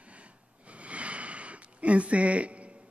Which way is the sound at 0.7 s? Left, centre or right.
Right.